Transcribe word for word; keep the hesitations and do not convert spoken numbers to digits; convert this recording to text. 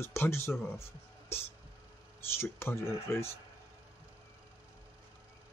Just punches her off. Straight punch her in the face.